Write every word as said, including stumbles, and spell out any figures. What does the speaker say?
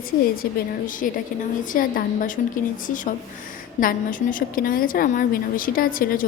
এই যে বেনারসি, এটা কেনা হয়েছে। আর দান বাসন কিনেছি, সব দান বাসনের সব কেনা হয়ে গেছে। আর আমার বেনারসিটা আর ছেলের।